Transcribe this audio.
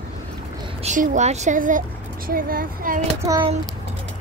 She watches it to us every time.